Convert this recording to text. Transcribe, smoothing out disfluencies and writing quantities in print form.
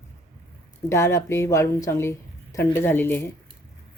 डाळ आपली वाळून चांगली थंड झालेली आहे.